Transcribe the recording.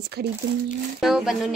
खरीदनी है। तो बन्नू।